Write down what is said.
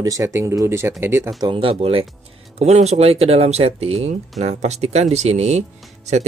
Di setting dulu di set edit atau enggak boleh. Kemudian masuk lagi ke dalam setting. Nah, pastikan di sini setting.